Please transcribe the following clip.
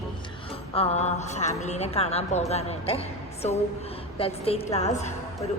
ഫാമിലീനെ കാണാൻ പോകാനായിട്ട്. So let's take class. ഒരു